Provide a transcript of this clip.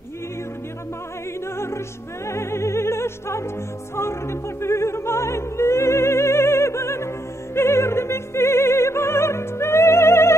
Er, der an meiner Schwelle stand, sorgenvoll für mein Leben, er, der mich fiebernd.